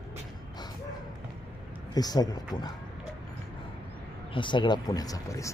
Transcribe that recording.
हे सगळं पुणा, हा सगळा पुण्याचा परिसर.